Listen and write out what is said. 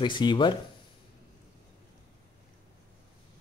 Receiver.